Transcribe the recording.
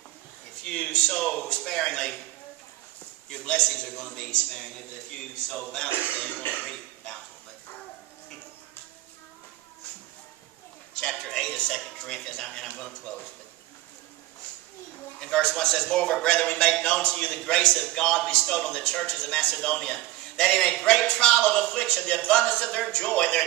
If you sow sparingly, your blessings are going to be sparingly, but if you sow bountifully, you're going to reap bountifully. Chapter 8 of 2 Corinthians, and I'm going to close. But in verse 1 says, "Moreover, brethren, we make known to you the grace of God bestowed on the churches of Macedonia, that in a great trial of affliction, the abundance of their joy and their